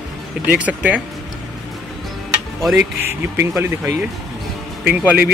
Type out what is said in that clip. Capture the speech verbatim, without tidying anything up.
ये देख सकते हैं। और एक ये पिंक वाली दिखाइए, पिंक वाली भी।